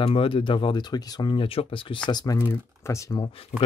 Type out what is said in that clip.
La mode d'avoir des trucs qui sont miniatures parce que ça se manie facilement. Donc là,